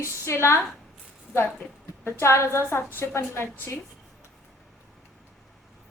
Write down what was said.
ला जाते. तर 4750ची.